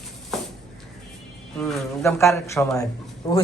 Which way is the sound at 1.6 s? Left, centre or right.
Centre.